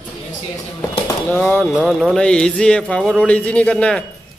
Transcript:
No no no नहीं, easy है, forward roll easy नहीं करना है।